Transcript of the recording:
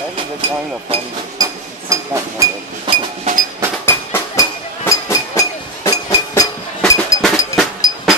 C'est quand même le fun.